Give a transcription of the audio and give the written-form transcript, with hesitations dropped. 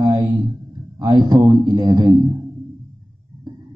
Ay iPhone 11.